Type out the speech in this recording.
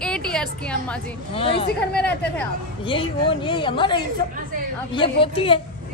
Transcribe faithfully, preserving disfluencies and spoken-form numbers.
Eight years की अम्मा जी। तो इसी घर में रहते थे आप? यही वो यही हमारा ये सब, ये पोती है।